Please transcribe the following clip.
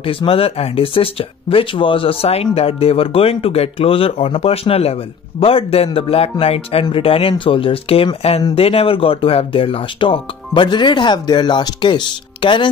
His mother and his sister, which was a sign that they were going to get closer on a personal level. But then the Black Knights and Britannian soldiers came and they never got to have their last talk. But they did have their last kiss. Canon.